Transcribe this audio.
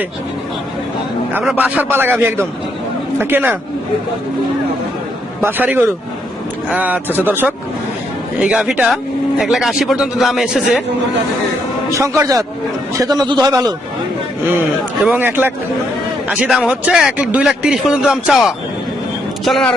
আপনার বাসার পালা গাভী একদম না কেনা? বাসারই গরু। আচ্ছা আচ্ছা দর্শক, এই গাভীটা 1,80,000 পর্যন্ত দাম এসেছে। শঙ্কর জাত, সেজন্য দুধ হয় ভালো। এবং 1,80,000 দাম হচ্ছে, 2,30,000 পর্যন্ত দাম চাওয়া। চলেন আর।